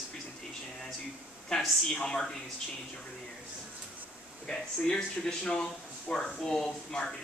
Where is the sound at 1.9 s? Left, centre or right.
Centre.